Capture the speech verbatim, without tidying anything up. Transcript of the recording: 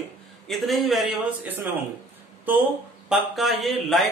इतने ही वेरिएबल्स इसमें होंगे, तो पक्का ये लाइक।